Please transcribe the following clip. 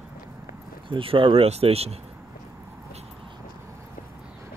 To the Tri-Rail station.